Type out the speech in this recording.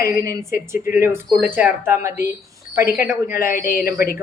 കഴിവിനനുസരിച്ചിട്ടുള്ള സ്കൂളിൽ ചേർത്താൽ മതി. പഠിക്കേണ്ട കുഞ്ഞുങ്ങളെ എവിടെയെങ്കിലും പഠിക്കും.